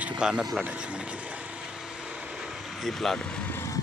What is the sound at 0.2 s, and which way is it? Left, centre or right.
Speech, centre.